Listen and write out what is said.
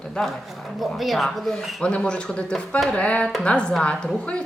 Давай, Бо я ж буду. Вони можуть ходити вперед, назад, рухаються.